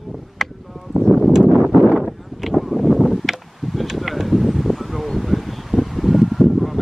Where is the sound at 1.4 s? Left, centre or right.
Right.